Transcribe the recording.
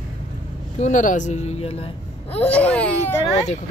क्यों नाराज हुई है? वो देखो।